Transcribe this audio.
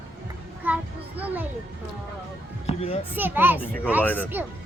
Karpuzlu lollipop. 2 bira. Seversin İki kola, aynen. aşkım.